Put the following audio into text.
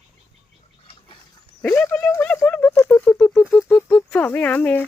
ไปเร็ว ไปเร็ว ไปเร็ว ปุ๊บ ปุ๊บ ปุ๊บ ปุ๊บ ปุ๊บ ปุ๊บ ฝ่าไปหาแม่